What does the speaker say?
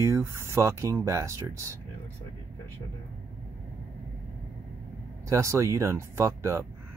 You fucking bastards. Yeah, it looks like it got shut down. Tesla, you done fucked up.